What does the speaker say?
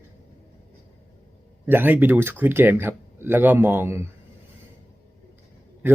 อยากให้ไปดู Squid Game ครับ แล้วก็มอง